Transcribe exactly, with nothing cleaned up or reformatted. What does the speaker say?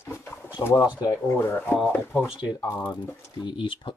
So what else did I order? Uh, I posted on the East